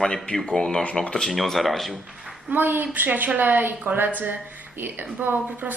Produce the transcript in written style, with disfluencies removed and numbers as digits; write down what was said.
Piłką nożną? Kto cię nią zaraził? Moi przyjaciele i koledzy, bo po prostu.